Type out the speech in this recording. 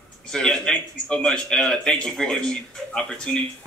Seriously. Yeah, thank you so much. Thank you for giving me the opportunity.